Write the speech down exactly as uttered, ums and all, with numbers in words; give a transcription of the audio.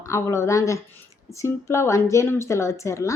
அவ்வளோதாங்க. சிம்பிளாக அஞ்சே நிமிஷத்தில் வச்சிடலாம்.